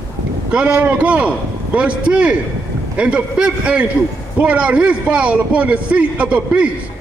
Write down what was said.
Verse 10. And the fifth angel poured out his vial upon the seat of the beast.